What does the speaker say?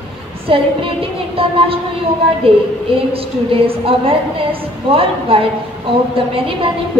Celebrating International Yoga Day aims to raise awareness worldwide of the many benefits.